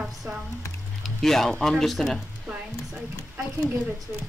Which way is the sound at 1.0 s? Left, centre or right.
Centre.